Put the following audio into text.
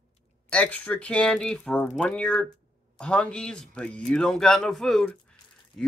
Extra candy for when you're hungies, but you don't got no food. You